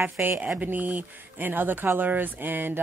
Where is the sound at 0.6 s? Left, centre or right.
Right.